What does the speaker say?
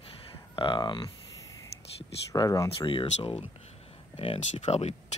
She's right around 3 years old, and she's probably